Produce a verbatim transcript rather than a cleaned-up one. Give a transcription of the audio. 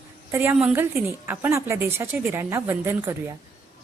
तर या मंगलदिनी आपण आपल्या देशाच्या वीरांना वंदन करूया.